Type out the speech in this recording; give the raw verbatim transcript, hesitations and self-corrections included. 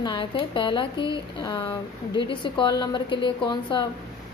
आए थे। पहला कि DDC call number के लिए कौन सा।